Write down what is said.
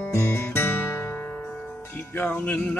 Keep drowning.